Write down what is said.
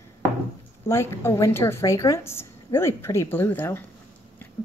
Like a winter fragrance. Really pretty blue though.